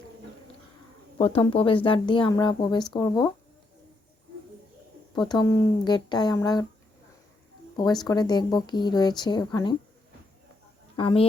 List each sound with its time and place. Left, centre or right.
1.2 s speech: centre
5.1 s speech: centre
8.0 s speech: centre
10.9 s speech: centre